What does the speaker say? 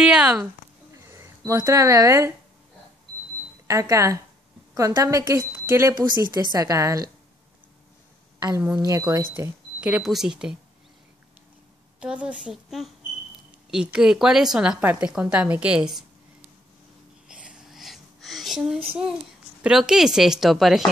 Liam, mostrame, a ver. Acá. Contame qué le pusiste acá al muñeco este. ¿Qué le pusiste? Todo sí. ¿Y cuáles son las partes? Contame, ¿qué es? Yo no sé. ¿Pero qué es esto, por ejemplo?